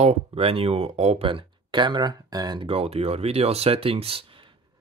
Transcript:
When you open camera and go to your video settings,